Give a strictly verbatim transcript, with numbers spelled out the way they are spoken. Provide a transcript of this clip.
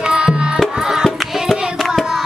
मेरे।